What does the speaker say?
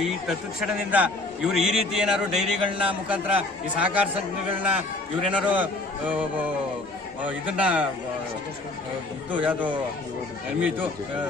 ಈ ತತ್ಕ್ಷಣದಿಂದ ಇವರು ಈ ರೀತಿ ಏನಾದ್ರು ಡೈರಿಗಳನ್ನ ಮುಖಾಂತರ ಈ ಸಹಕಾರ ಸಂಘಗಳನ್ನ ಇವ್ರೇನಾದ್ರು ಇದನ್ನ ಇದು ಯಾವುದು ಇದು.